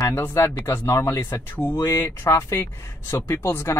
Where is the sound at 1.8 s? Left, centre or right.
Left.